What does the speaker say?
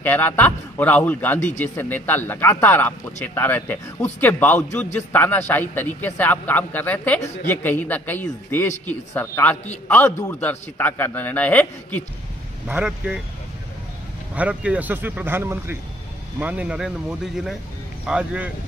कह रहा था और राहुल गांधी जैसे नेता लगातार आपको चेता रहे थे। उसके बावजूद जिस तानाशाही तरीके से आप काम कर रहे थे, ये कहीं ना कहीं इस देश की सरकार की अदूरदर्शिता का निर्णय है कि भारत के यशस्वी प्रधानमंत्री माननीय नरेंद्र मोदी जी ने आज।